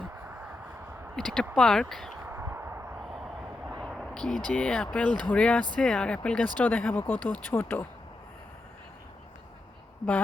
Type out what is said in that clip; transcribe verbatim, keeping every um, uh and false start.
এটা একটা পার্ক। কি যে অ্যাপেল ধরে আছে, আর অ্যাপেল গাছটাও দেখাবো কত ছোট। বা।